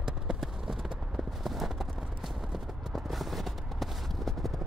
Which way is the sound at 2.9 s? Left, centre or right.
Centre.